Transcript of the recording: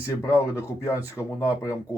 Зібрали на Куп'янському напрямку.